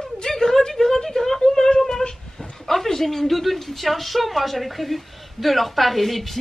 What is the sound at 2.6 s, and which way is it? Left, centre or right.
A woman's voice, centre.